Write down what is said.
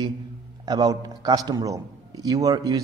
About custom ROM. You are using.